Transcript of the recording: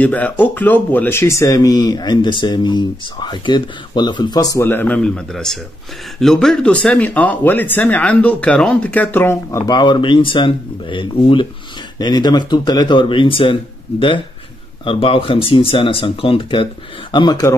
يبقى au club ولا chez سامي؟ عند سامي، صح كده، ولا في الفصل ولا امام المدرسة؟ Le père de سامي والد سامي عنده 44 44 سنة، يبقى هي الأولى، لأن ده مكتوب 43 سنة، ده 54 سنة 54، اما.